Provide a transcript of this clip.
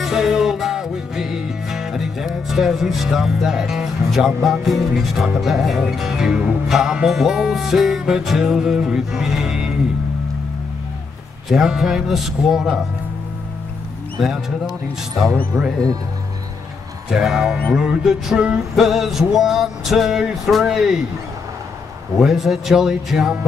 Matilda with me. And he danced as he stumped that jumbuck in his tucker bag. You come a waltzing Matilda with me. Down came the squatter, mounted on his thoroughbred. Down rode the troopers, 1, 2, 3. Where's that jolly jumbo?